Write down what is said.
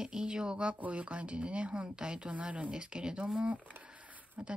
以上がこういう感じでね、本体となるんですけれども、また。